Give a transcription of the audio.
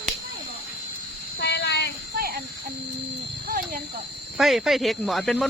ไฟอะไร ไฟอันเขาอันยังก่อน ไฟเทคหมอเป็น